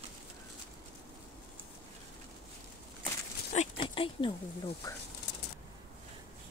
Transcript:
Ay, ay, ay, nahulog.